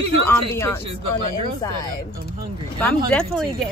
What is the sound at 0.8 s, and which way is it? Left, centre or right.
Speech, right.